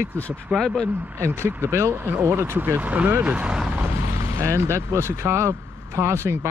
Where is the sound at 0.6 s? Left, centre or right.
Centre.